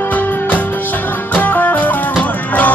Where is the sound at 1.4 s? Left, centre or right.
Left.